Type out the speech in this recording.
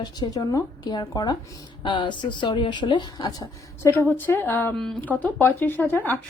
আসছে জন্য কি আর করা, সো সরি আসলে। আচ্ছা, সেটা হচ্ছে কত? 35,800।